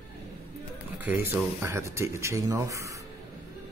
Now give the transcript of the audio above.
Okay, so I had to take the chain off.